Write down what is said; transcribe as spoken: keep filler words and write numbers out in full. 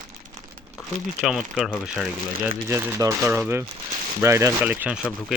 খুবই চমৎকার হবে শাড়িগুলো। যাদের যাদের দরকার হবে, ব্রাইডাল কালেকশন সব ঢুকে।